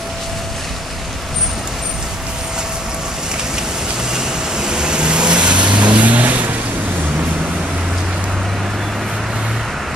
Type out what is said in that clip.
(no speech)